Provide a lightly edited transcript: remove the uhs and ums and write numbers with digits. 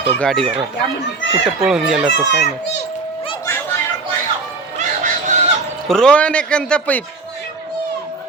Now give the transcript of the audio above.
तो गाडीवर होता. कुठं पळून गेला तो काय माहित. रोहन एकांत पैप.